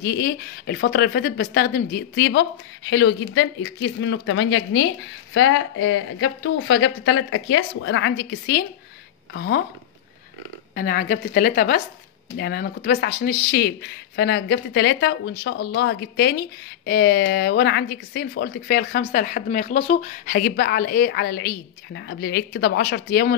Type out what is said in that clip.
دقيق إيه. الفترة اللي فاتت بستخدم دقيق طيبة حلو جدا، الكيس منه ب 8 جنيه، فجبته، فجبت 3 اكياس وأنا عندي كيسين اهو، أنا جبت 3 بس، يعني أنا كنت بس عشان الشيل، فأنا جبت 3 وان شاء الله هجيب تاني. وأنا عندي كيسين فقلت كفاية الخمسة لحد ما يخلصوا. هجيب بقى على إيه، على العيد، يعني قبل العيد كده ب 10 أيام.